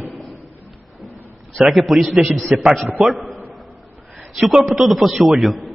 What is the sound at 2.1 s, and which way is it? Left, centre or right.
Speech, centre.